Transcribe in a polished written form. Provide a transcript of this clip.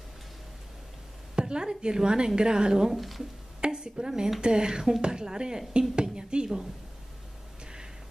Parlare di Eluana Englaro è sicuramente un parlare impegnativo.